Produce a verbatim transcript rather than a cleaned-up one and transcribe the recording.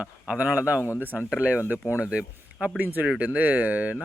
அதனால தான் அவங்க வந்து சென்டர்லேயே வந்து போனது அப்படின்னு சொல்லிட்டு வந்து.